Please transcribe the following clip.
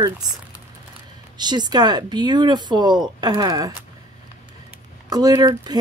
She's got beautiful glittered